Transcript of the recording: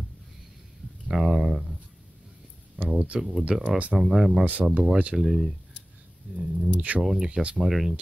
А вот основная масса обывателей, ничего у них, я смотрю,